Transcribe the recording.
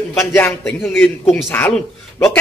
Văn Giang, tỉnh Hưng Yên, cùng xã luôn. Đó.